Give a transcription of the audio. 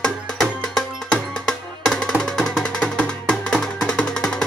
(no speech)